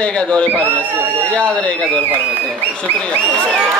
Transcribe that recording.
रहेगा दौरे फार्मेसी, याद रहेगा दौरे फार्मेसी। शुक्रिया।